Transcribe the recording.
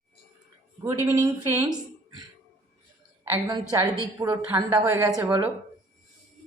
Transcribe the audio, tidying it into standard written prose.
Good evening friends, একদম চারিদিক পুরো ঠান্ডা হয়ে গেছে বলো।